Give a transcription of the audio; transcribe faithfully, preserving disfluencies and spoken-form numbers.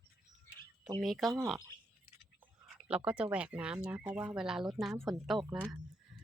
ตรงนี้ก็ เราก็จะแหวกน้ำนะ เพราะว่าเวลารดน้ำฝนตกนะ